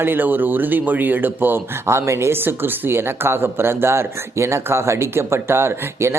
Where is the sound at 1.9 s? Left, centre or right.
Right.